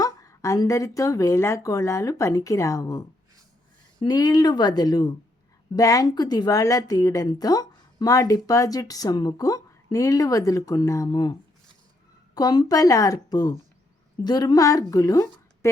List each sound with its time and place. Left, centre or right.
0.0 s a woman's voice: centre
4.0 s a woman's voice: centre